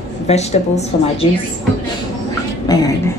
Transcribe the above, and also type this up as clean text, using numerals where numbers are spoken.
Vegetables for my juice. Man.